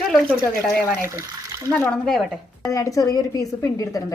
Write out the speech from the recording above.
വെള്ളം ഒഴിച്ച് കൊടുത്താൽ കേട്ടോ വേവാനായിട്ട്. നല്ലോണം ഒന്ന് വേവട്ടെ. അതിനായിട്ട് ചെറിയൊരു പീസ് പിണ്ടി എടുത്തിട്ടുണ്ട്.